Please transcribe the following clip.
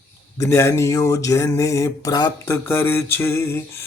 જ્ઞાનીઓ જેને પ્રાપ્ત કરે છે.